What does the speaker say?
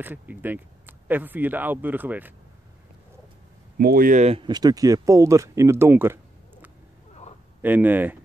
Ik denk, even via de Oudburgerweg. Mooi een stukje polder in het donker. En.